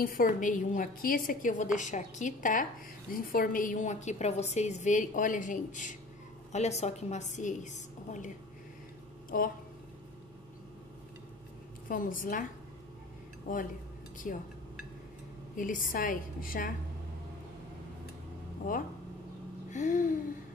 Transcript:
Desenformei um aqui, esse aqui eu vou deixar aqui, tá? Desenformei um aqui pra vocês verem. Olha, gente, olha só que maciez, olha. Ó. Vamos lá. Olha, aqui, ó. Ele sai já. Ó.